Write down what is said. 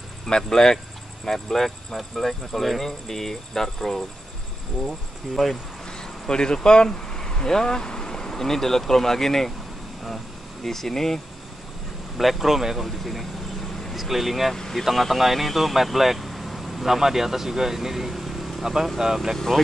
Matte black, matte black, matte black. Kalau ini di dark chrome. Oke. Lain. Kalau di depan ya ini delete chrome lagi nih. Di sini black chrome ya kalau di sini. Di sekelilingnya, di tengah-tengah ini itu matte black. Sama di atas juga ini di apa black chrome.